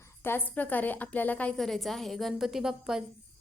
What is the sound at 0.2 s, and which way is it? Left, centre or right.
A woman's voice, left.